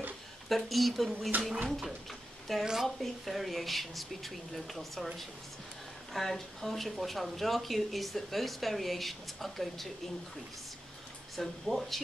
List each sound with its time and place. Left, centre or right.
0.5 s speech: centre
1.3 s speech: right
1.7 s speech: centre
2.6 s a woman's voice: centre
11.3 s speech: centre